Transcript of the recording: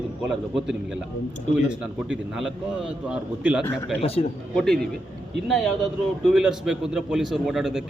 ಕೋಲಾರದ ಗೊತ್ತು ನಿಮಗೆಲ್ಲ. ಟೂ ವೀಲರ್ಸ್ ನಾನು ಕೊಟ್ಟಿದ್ದೀನಿ, ನಾಲ್ಕು ಅಥವಾ ಆರು ಗೊತ್ತಿಲ್ಲ, ಜ್ಞಾಪಕ ಇಲ್ಲ, ಕೊಟ್ಟಿದ್ದೀವಿ. ಇನ್ನೂ ಯಾವುದಾದ್ರೂ ಟೂ ವೀಲರ್ಸ್ ಬೇಕು ಅಂದರೆ ಪೊಲೀಸರು ಓಡಾಡೋದಕ್ಕೆ.